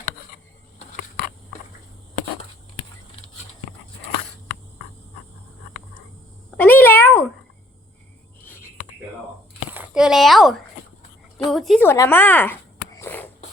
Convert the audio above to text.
มานี่แล้ว เจอแล้วเหรอ เจอแล้ว อยู่ที่สวนอาม่า